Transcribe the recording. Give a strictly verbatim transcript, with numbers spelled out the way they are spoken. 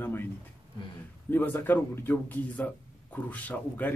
Amayinite. Nibaza ko ari uburyo bwiza kurusha ubwari.